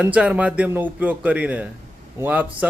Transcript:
સંચાર માધ્યમનો ઉપયોગ કરીને હું આપ.